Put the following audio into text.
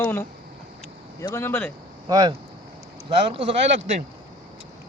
हो ना. एक नंबर आहे. काय सागर, कसं काय लागतंय?